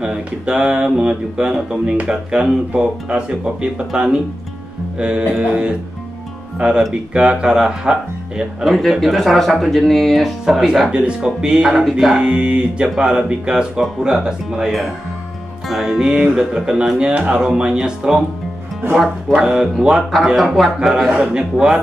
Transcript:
Kita mengajukan atau meningkatkan hasil kopi petani Arabica Karaha ya. Arabica itu salah satu jenis kopi ya? Jenis kopi Arabica. Di Java Arabica Sukapura Tasikmalaya. Nah, ini udah terkenanya aromanya strong, kuat, karakter ya, kuat, karakternya kuat.